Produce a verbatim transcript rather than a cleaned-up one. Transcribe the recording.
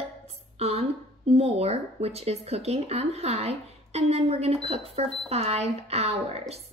On more, which is cooking on high, and then we're gonna cook for five hours.